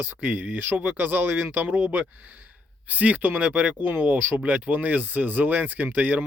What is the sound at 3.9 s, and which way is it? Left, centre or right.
Speech, right.